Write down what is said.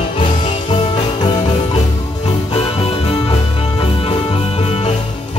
(no speech)